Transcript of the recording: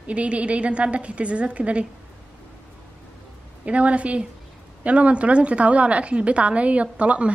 إيه ده إيه ده إيه ده إيه ده، انت عندك اهتزازات كده ليه؟ إيه ده ولا في إيه؟ يلا ما انتوا لازم تتعودوا على اكل البيت، عليا الطلاق ما.